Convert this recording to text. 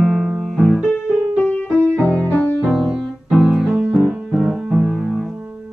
(no speech)